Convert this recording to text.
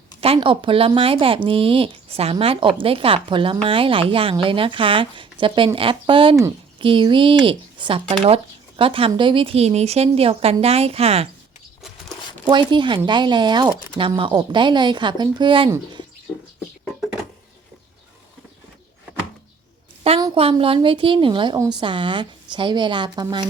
การอบผลไม้แบบนี้สามารถอบได้กับผลไม้หลายอย่างเลยนะคะ จะเป็นแอปเปิลกีวีสับปะรดก็ทำด้วยวิธีนี้เช่นเดียวกันได้ค่ะ กล้วยที่หั่นได้แล้วนำมาอบได้เลยค่ะเพื่อนๆ ตั้งความร้อนไว้ที่ 100 องศา ใช้เวลาประมาณ